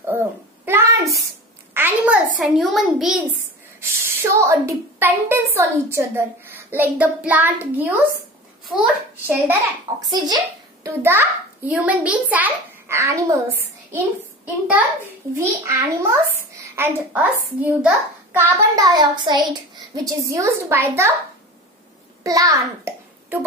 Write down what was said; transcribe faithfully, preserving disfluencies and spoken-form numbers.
Uh, plants, animals and human beings show a dependence on each other. Like the plant gives food, shelter and oxygen to the human beings and animals. In, in turn, we animals and us give the carbon dioxide, which is used by the plant to